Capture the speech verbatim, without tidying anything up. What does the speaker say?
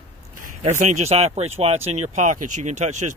Everything just operates while it's in your pockets. You can touch this.